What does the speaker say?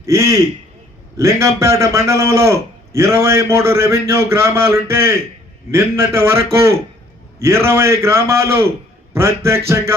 ఈ లింగంపేట మండలంలో 23 రెవెన్యూ గ్రామాలుంటే నిన్నటి వరకు 20 గ్రామాలు ప్రత్యక్షంగా.